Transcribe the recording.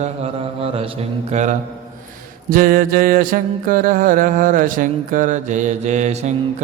Hara Hara Shankara. Jaya Jaya Shankara Hara Hara Shankara Jaya Jaya Shankara.